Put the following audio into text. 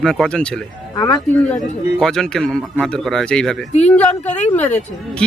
আপনার কজন ছেলে? আমার তিনজন ছেলে। কজনকে মারধর করা হয়েছে এইভাবে? তিনজনকেই মেরেছে। কি?